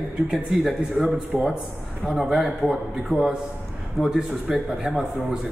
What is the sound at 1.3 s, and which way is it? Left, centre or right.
Speech, right.